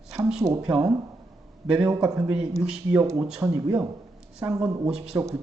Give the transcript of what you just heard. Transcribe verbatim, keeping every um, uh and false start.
삼십오 평 매매호가 평균이 육십이억 오천이고요. 싼 건 오십칠억.